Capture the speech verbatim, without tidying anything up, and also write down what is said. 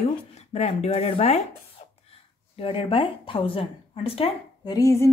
Gram divided by divided by thousand. Understand? Very easy.